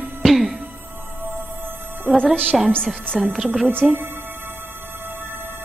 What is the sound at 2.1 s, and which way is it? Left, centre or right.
Speech, centre.